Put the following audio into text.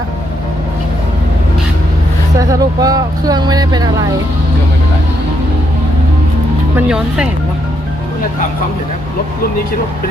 แต่สรุปว่าเครื่องไม่ได้เป็นอะไร เครื่องไม่เป็นไร มันย้อนแสงวะ ถ้าถามความเห็นนะรถรุ่นนี้คิดว่าเป็น